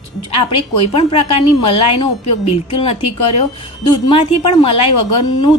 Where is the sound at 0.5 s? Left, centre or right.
Centre.